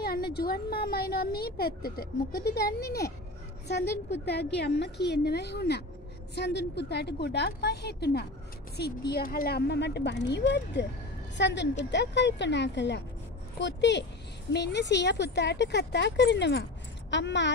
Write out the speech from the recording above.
අන්න ජුවන් මාමා එනවා මේ පැත්තට. මොකද දන්නේ නෑ. සඳුන් පුතාගේ අම්මා කියනවා ඇහුණා. සඳුන් පුතාට ගොඩාක් බය හිතුණා. සිද්ධිය අහලා අම්මා මට බනීවද්ද? සඳුන් පුතා කල්පනා කළා. පුතේ, මෙන්න සීයා පුතාට කතා කරනවා. අම්මා.